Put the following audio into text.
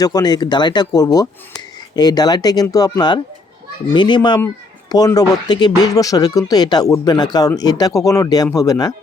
যখন এই ডালাইটা করব, এই ডালাইটা কিন্তু আপনার মিনিমাম 15 থেকে 20 বছরে কিন্তু এটা উঠবে না, কারণ এটা কখনো ড্যাম হবে না।